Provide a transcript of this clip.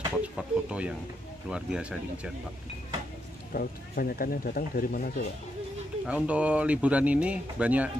Spot-spot foto yang luar biasa di Pijar Park. Kalau kebanyakan yang datang dari mana sih, Pak? Nah, untuk liburan ini banyak.